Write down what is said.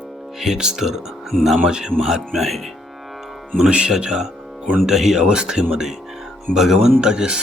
हेच तर नामाचे महात्म्य आहे. मनुष्याच्या कोणत्याही अवस्थेमध्ये भगवंताचे.